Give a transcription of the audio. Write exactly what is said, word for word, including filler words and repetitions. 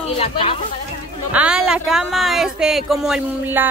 ¿Y la cama? Ah, la cama, este, como el, la